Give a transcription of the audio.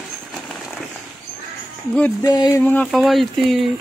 Good day mga kawaiti.